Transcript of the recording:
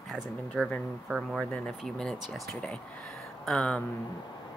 Hasn't been driven for more than a few minutes yesterday.